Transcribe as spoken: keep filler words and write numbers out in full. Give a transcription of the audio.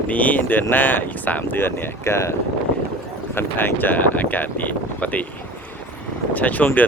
นี้เดือนหน้าอีก สาม เดือนเนี่ยก็ ค่อนข้างจะอากาศดีปกติ ใช้ช่วงเดือน